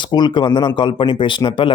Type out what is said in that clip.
ஸ்கூலுக்கு வந்து நான் கால் பண்ணி பேசினப்ப.